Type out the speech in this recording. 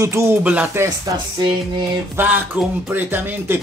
YouTube, la testa se ne va completamente.